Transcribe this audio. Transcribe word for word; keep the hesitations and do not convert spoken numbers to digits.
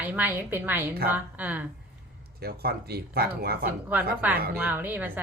ไม้มันเป็นไม้แม่นบ่อ่า เดี๋ยวค้อนตีฟาดหัว ค้อนมาฟาดหัวเอาเลยว่า